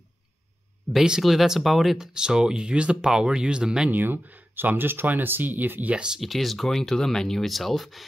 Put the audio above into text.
Basically, that's about it. So you use the power, use the menu. So I'm just trying to see if, yes, it is going to the menu itself.